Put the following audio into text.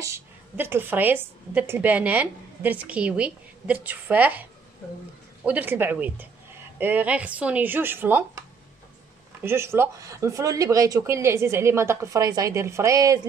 درت ال fraise، درت البنان، درت كيوي، درت تفاح ودرت البعويد. غيخصوني جوج flan، جوج flan. ال flan اللي بغيتو، كاين اللي عزيز عليه مذاق ال fraise غيدير ال fraise.